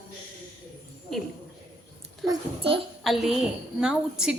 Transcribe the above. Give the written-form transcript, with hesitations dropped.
ಇಲ್ಲಿ. ಮತ್ತೆ? ಅಲ್ಲಿ ನಾವು.